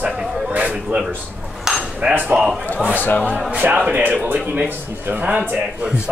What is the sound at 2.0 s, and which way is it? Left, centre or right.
Speech, right.